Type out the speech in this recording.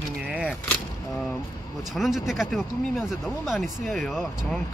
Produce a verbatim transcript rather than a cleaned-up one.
중에 어, 뭐 전원주택 같은 거 꾸미면서 너무 많이 쓰여요. 정원.